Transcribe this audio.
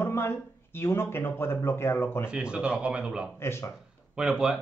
Normal y uno que no puedes bloquearlo con escudos. Sí, eso te lo come doblado. Eso es. Bueno, pues.